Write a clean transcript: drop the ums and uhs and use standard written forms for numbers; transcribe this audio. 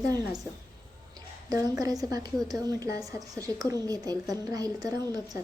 दळणाचं. दळण करायचं बाकी होतं, म्हटलं आज सातासाचे करून घेता येईल, कारण राहिलं तर राहूनच जातं.